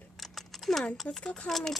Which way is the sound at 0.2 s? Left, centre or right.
Centre.